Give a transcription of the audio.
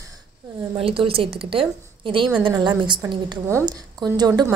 மல்லித்தூள் சேர்த்துக்கிட்டு இதையும் வந்து நல்லா மிக்ஸ் பண்ணி விட்டுருவோம். கொஞ்சோண்டு.